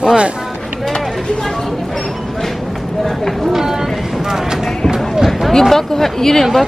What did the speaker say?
What? You buckle her? You didn't buckle.